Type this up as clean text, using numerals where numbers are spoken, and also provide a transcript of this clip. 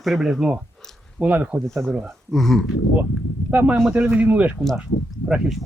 Приблизно. Вона виходить, та дорога. Угу. О, там маємо телевізійну вишку нашу, Рахівську.